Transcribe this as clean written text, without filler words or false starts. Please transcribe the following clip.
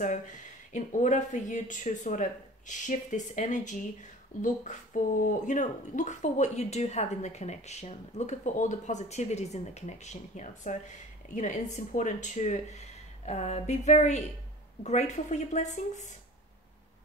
So in order for you to sort of shift this energy, look for what you do have in the connection. Look for all the positivities in the connection here. So, you know, it's important to be very grateful for your blessings.